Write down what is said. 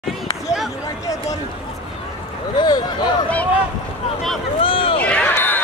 You're right there, buddy. There it is. Go.